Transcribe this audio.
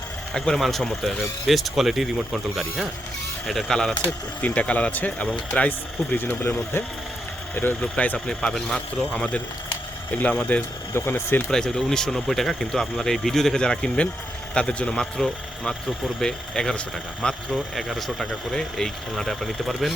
একবারে মানসম্মত, best quality remote control গাড়ি। হ্যাঁ, এটা কালার আছে, তিনটা কালার আছে এবং প্রাইস খুব রিজনেবলের মধ্যে। এগুলো প্রাইস আপনি পাবেন মাত্র আমাদের, এগুলো আমাদের দোকানের সেল প্রাইস এগুলো 1990 টাকা, কিন্তু আপনারা এই ভিডিও দেখে যারা কিনবেন তাদের জন্য মাত্র মাত্র পড়বে 1100 টাকা। মাত্র 1100 টাকা করে এই খেলনাটা আপনি নিতে পারবেন।